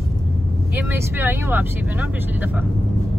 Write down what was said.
ये मैं इस पे आई हूँ वापसी पे ना पिछली दफ़ा।